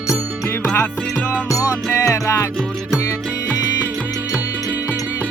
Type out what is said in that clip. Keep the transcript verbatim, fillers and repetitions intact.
নিভাছিল মনের আগুন কে।